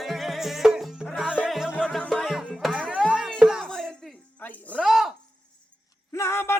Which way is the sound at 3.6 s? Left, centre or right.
Centre.